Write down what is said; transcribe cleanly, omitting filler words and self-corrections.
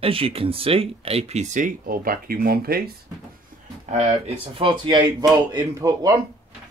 As you can see, APC all back in one piece. It's a 48 volt input one.